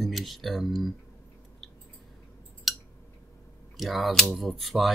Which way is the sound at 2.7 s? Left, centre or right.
Centre.